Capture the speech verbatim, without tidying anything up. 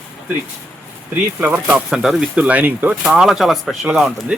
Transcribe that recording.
Three three flower tops అంటారు, with lining తో. చాలా చాలా స్పెషల్ గా ఉంటుంది.